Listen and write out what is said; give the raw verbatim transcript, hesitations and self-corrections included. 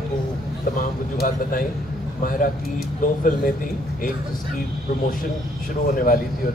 को तमाम वजूहात बताई। माहिरा की दो फिल्में थी, एक जिसकी प्रमोशन शुरू होने वाली थी और।